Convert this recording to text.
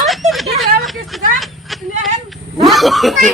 দিতে হবে কিস্তি, যান, নিয়ে আহেন।